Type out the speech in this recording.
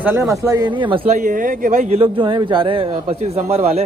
असल में मसला ये नहीं है, मसला ये है कि भाई ये लोग जो हैं बेचारे 25 दिसंबर वाले।